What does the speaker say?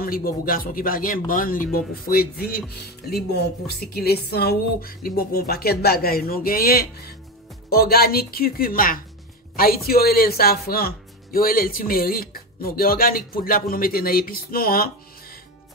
Li bon pou gason ki pa gen bann, li bon pou fredi, li bon pou sikile san ou, li bon pou yon pakèt bagay. Nou genyen organic curcuma. Ayiti yo rele l safran, yo rele l turmeric. Nou gen organic poud la pou nou mete nan epis nou an.